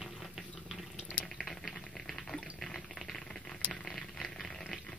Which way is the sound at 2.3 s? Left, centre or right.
Centre.